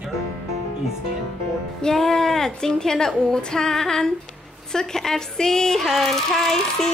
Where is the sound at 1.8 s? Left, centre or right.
Centre.